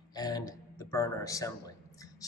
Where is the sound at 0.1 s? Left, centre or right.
Centre.